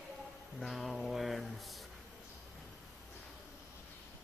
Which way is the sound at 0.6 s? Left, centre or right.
Centre.